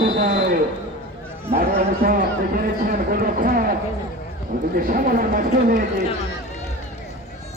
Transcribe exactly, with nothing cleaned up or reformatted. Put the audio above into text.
মাঠের অবস্থা দেখে নিচ্ছেন গোলরক্ষক। ওদিকে শ্যামলের মাঝখানে।